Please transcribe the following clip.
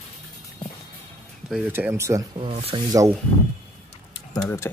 Dây được chạy âm sườn, phanh dầu là được chạy.